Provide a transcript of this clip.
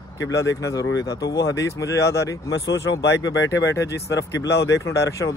किबला देखना ज़रूरी था। तो वो हदीस मुझे याद आ रही, मैं सोच रहा हूँ बाइक पे बैठे बैठे जिस तरफ किबला हो देख लूँ डायरेक्शन।